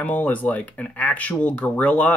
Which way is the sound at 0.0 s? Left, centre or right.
Left.